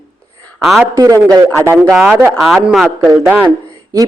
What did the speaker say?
ஆத்திரங்கள் அடங்காத ஆன்மாக்கள்தான்.